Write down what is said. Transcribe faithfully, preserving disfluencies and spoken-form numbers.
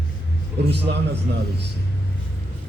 Руслана знали всі.